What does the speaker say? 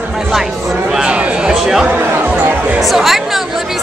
In my life. Wow. Michelle? So I've known Libby